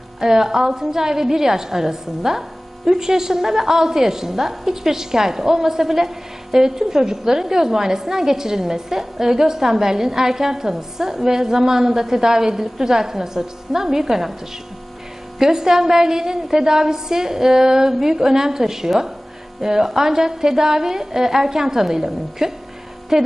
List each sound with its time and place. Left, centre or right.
0.2 s a woman's voice: centre
15.4 s a woman's voice: centre